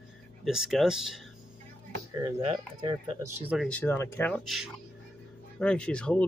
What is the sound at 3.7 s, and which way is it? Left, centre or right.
Speech, centre.